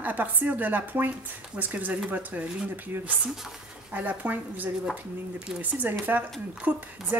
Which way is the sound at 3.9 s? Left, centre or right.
Right.